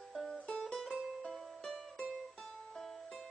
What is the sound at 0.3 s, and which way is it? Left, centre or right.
Music, centre.